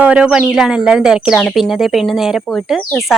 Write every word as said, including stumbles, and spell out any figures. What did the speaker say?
ഓരോ പണിയിലാണ്, എല്ലാവരും തിരക്കിലാണ്. പിന്നെ അതേ പെണ്ണ് നേരെ പോയിട്ട്.